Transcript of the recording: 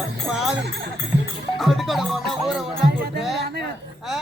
பாவி, அதுக்கோட ஒன்னா ஊரை ஒன்னா போட்டு.